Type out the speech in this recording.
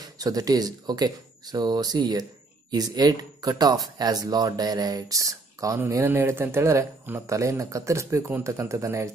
So that is okay. So see here, his head cut off as law directs. ಕಾನೂನು ಏನನ್ನು ಹೇಳುತ್ತೆ ಅಂತ ಹೇಳಿದ್ರೆ ಅವನ ತಲೆಯನ್ನು ಕತ್ತರಿಸಬೇಕು ಅಂತಕ್ಕಂಥದ್ದನ್ನು ಹೇಳ್ತಾ.